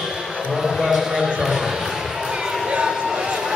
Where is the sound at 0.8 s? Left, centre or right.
Centre.